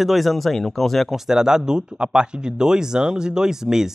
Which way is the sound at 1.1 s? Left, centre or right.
Centre.